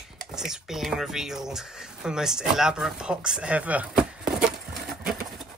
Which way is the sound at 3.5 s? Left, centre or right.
Right.